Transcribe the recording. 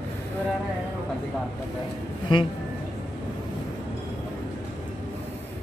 Ganti karpet ya.